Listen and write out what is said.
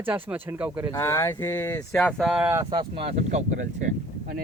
ચાસમાં છંટકાવ કરેલ છે? આ અહીંથી ચાર સાસમાં છંટકાવ કરેલ છે. અને.